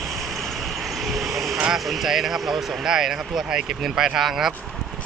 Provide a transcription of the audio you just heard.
ลูกค้าสนใจนะครับ เราส่งได้นะครับ ทั่วไทยเก็บเงินปลายทางนะครับ